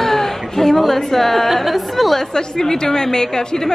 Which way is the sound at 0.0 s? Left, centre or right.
Centre.